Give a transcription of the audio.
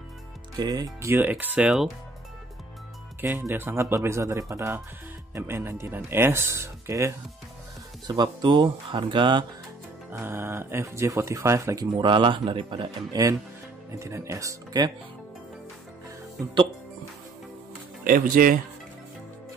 Oke, gear axle. Oke, dia sangat berbeza daripada MN99S. Oke, sebab tu harga FJ45 lagi murah lah daripada MN99S. Oke, untuk FJ.